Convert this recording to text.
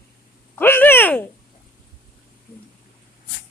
Come.